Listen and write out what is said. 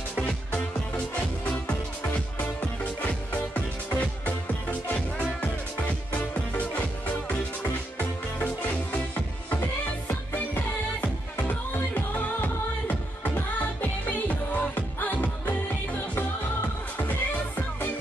There's something that's going on. My baby, you're unbelievable. There's something.